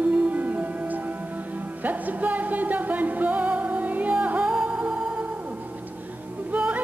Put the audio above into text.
Verzweifelt auf ein Feuer hofft, wo